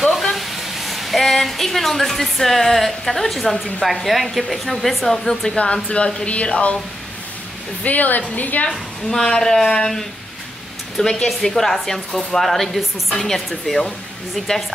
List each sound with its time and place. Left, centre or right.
0.0 s speech: centre
5.6 s speech: left
7.8 s speech: left
8.6 s a woman's voice: centre
11.2 s a woman's voice: centre